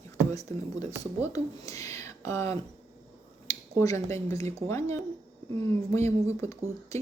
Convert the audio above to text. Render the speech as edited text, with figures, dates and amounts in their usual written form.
Ніхто вести не буде в суботу. Кожен день без лікування в моєму випадку.